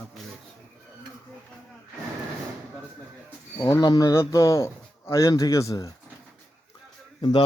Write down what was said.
এখন আপনারা তো আইয়েন ঠিক আছে, কিন্তু।